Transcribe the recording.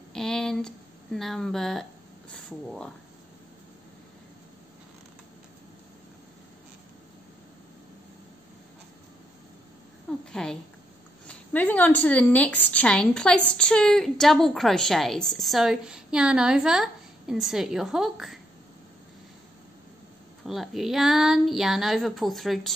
And number 4. Okay, moving on to the next chain, place 2 double crochets. So yarn over, insert your hook, pull up your yarn, yarn over, pull through